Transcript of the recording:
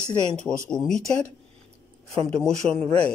President was omitted from the motion read.